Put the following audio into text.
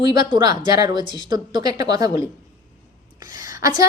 তুই বা তোরা যারা রয়েছিস, তো তোকে একটা কথা বলি। আচ্ছা।